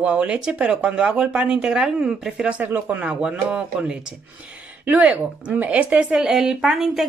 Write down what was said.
O leche, pero cuando hago el pan integral prefiero hacerlo con agua, no con leche. Luego, este es el pan integral.